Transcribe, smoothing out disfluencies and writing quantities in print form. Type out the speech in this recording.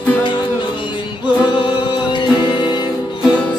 Not knowing what it was.